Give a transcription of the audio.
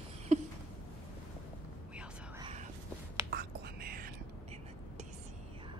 We also have Aquaman in the DC.